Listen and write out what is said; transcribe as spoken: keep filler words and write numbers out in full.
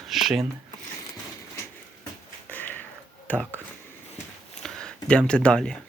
Шин. Так. Йдемте далі.